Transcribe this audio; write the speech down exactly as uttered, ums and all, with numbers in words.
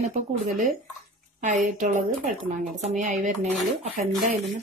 ഇപ്പോൾ കൂടുതൽ ആയിട്ടുള്ളത് പഴുത്ത മാങ്ങയുടെ സമയമായി വരുന്നേ ഉള്ളൂ. അപ്പം എന്തായാലും.